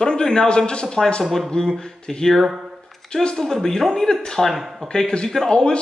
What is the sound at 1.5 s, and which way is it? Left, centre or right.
A man's voice, left.